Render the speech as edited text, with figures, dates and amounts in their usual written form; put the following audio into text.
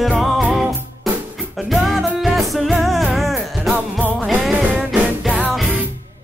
On. Another lesson learned, I'm gonna hand it down.